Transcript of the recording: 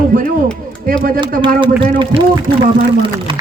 ભર્યું એ બદલ તમારો બધાનો ખૂબ ખૂબ આભાર માનું છું.